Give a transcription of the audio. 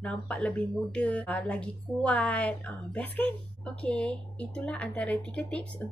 Nampak lebih muda, lagi kuat. Best kan? Okay, itulah antara tiga tips.